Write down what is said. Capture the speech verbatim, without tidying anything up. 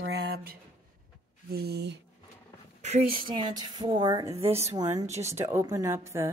Grabbed the pre-stant for this one just to open up the